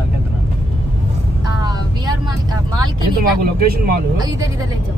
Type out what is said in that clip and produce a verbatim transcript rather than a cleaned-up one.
We are mall mall के మాకు location mall. इधर इधर ले जाओ.